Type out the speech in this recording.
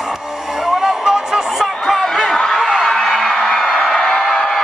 Buenas noches, Zacali.